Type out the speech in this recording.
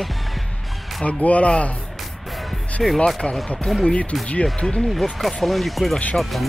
Agora, sei lá, cara, tá tão bonito o dia, tudo, não vou ficar falando de coisa chata não.